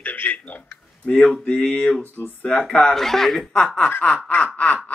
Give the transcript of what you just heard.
Teve jeito não. Meu Deus do céu, a cara dele.